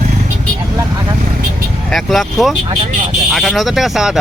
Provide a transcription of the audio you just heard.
1,58,000 টাকা চাওয়া।